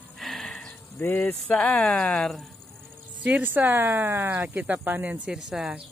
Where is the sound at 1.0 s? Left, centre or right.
Left; by 2.5 s centre.